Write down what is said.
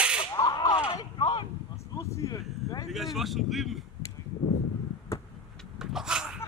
Oh mein Gott! Was ist los hier? Digga, ich war schon drüben.